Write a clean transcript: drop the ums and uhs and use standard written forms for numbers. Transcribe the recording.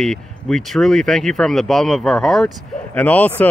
We truly thank you from the bottom of our hearts. And also,